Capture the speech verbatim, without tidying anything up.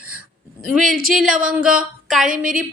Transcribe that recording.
वेलची, लवंग, काळी मिरी.